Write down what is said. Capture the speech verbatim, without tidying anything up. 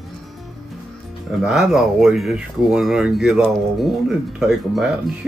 And I'd always just go in there and get all I wanted and take them out and